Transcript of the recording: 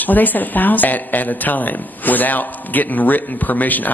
Well, they said 1,000. At a time without getting written permission.